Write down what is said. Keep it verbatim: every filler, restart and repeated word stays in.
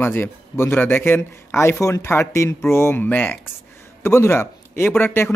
মাঝে। বন্ধুরা দেখেন, iPhone thirteen pro max. তো বন্ধুরা, এই প্রোডাক্টটা এখন।